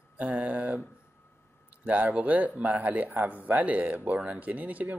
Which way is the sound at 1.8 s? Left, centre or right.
Right.